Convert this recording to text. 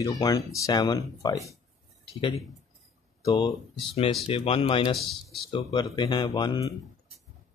0.75, ठीक है जी। तो इसमें से 1 माइनस इसको करते हैं 1।